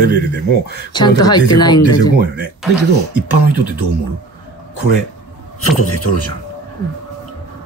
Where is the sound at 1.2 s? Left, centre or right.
Centre.